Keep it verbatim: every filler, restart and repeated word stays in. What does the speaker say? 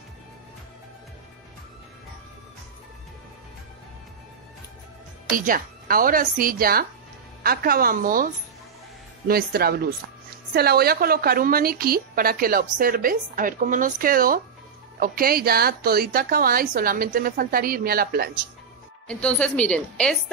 Y ya, ahora sí ya acabamos nuestra blusa. Se la voy a colocar un maniquí para que la observes, a ver cómo nos quedó. Ok, ya todita acabada y solamente me faltaría irme a la plancha. Entonces miren, esta